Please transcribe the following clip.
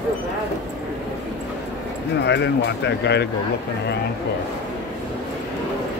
You know, I didn't want that guy to go looking around for.